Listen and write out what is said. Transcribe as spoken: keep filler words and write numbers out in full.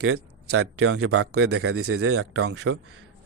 চারটি অংশে ভাগ করে দেখা দিছে যে একটা অংশ।